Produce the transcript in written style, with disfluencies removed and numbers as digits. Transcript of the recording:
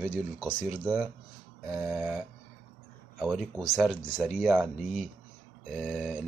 الفيديو القصير ده اوريكم سرد سريع.